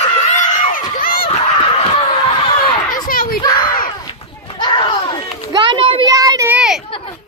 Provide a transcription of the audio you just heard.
That's how we do it. Got an RBI to hit.